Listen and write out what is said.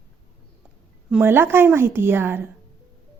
मला काय माहिती यार.